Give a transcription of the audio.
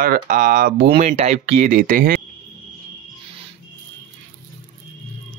Women type किए देते हैं।